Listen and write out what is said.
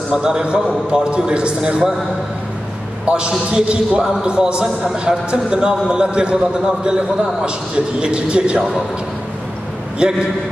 Siyasetmedarê xwe û partî û rêxistinê xwe aşîtiyekî ku em dixwazin em her tim di nav miletê xwe de, di nav gelê xwe de em aşîtiyekî, yekîtiyekî ava bikin. Yek.